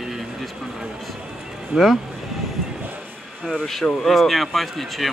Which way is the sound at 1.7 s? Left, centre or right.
Centre.